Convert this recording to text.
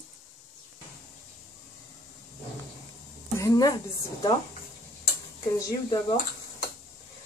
دهناه بالزبده. كنجيو دابا.